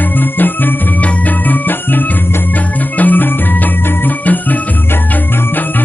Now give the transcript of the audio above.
(no speech)